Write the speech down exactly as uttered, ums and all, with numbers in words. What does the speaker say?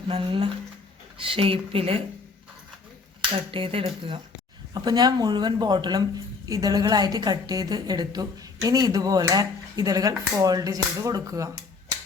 നല്ല ഷേപ്പിൽ കട്ട് ചെയ്തെടുക്കുക. അപ്പോൾ ഞാൻ മുഴുവൻ ബോട്ടിലും ഇതളുകളായിട്ട് കട്ട് ചെയ്ത് എടുത്തു. ഇനി ഇതുപോലെ ഇതളുകൾ ഫോൾഡ് ചെയ്ത് കൊടുക്കുക.